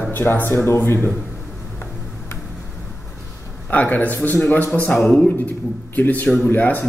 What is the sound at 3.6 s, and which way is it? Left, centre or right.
Speech, left.